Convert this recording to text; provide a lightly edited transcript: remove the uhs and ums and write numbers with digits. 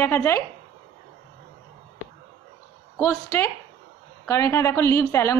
দেখা যায়? কোস্টে, কারণ এখানে দেখো লিভস অ্যালং।